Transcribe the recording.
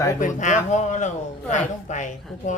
โอ้เป็นผ้าห่อเราไหลลงไปผู้พ่อ